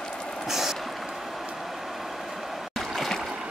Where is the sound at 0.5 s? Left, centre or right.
Centre.